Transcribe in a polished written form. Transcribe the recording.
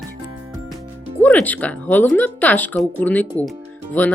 Курочка – головна пташка у курнику. Вона